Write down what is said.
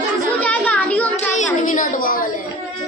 3 minute भऽ गेलै।